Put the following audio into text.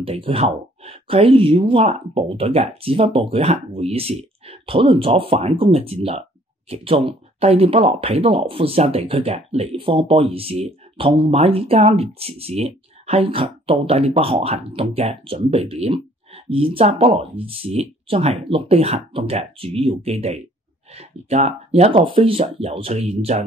地區後，佢喺與烏克蘭部隊嘅指揮部舉行會議時，討論咗反攻嘅戰略。其中，第聶伯羅彼得羅夫斯克地區嘅尼科波爾市同馬爾加列茨市係強渡第聶伯河行動嘅準備點，而扎波羅熱市將係陸地行動嘅主要基地。而家有一個非常有趣嘅現象。